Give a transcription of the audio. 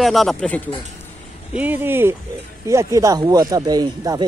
É lá da prefeitura. E aqui da rua também, da